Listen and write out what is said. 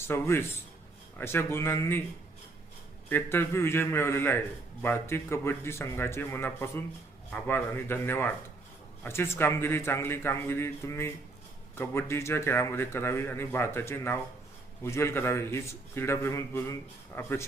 26 अशा गुणांनी एकतर्फी विजय मिळवलेला आहे. भारतीय कबड्डी संघाचे मनापासून आभार आणि धन्यवाद. अशीच कामगिरी, चांगली कामगिरी तुम्ही कबड्डीच्या खेळामध्ये करावी आणि भारताचे नाव उज्ज्वल करावे, हीच क्रीडाप्रेमींकडून अपेक्षा.